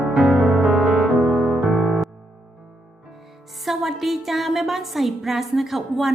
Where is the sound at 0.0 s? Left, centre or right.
Centre.